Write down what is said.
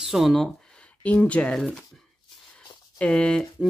Sono in gel.